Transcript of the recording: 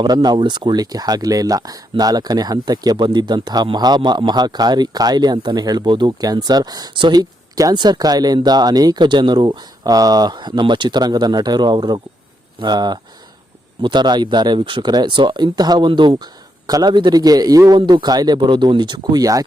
ಅವರನ್ನು ಉಳಿಸ್ಕೊಳ್ಳಿಕ್ಕೆ ಆಗಲೇ ಇಲ್ಲ. ನಾಲ್ಕನೇ ಹಂತಕ್ಕೆ ಬಂದಿದ್ದಂತಹ ಮಹಾ ಮಹಾ ಕಾಯಿಲೆ ಅಂತಲೇ ಹೇಳ್ಬೋದು ಕ್ಯಾನ್ಸರ್. ಸೊ ಈ ಕ್ಯಾನ್ಸರ್ ಕಾಯಿಲೆಯಿಂದ ಅನೇಕ ಜನರು, ನಮ್ಮ ಚಿತ್ರರಂಗದ ನಟರು ಅವರು ಮೃತರಾಗಿದ್ದಾರೆ ವೀಕ್ಷಕರೇ. ಸೊ ಇಂತಹ ಒಂದು ಕಲಾವಿದರಿಗೆ ಈ ಒಂದು ಕಾಯಿಲೆ ಬರೋದು ನಿಜಕ್ಕೂ ಯಾಕೆ?